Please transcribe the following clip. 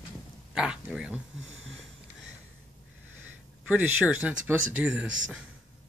Ah, there we go. Pretty sure it's not supposed to do this.